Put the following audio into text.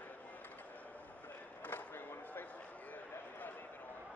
One of the Staples? Yeah.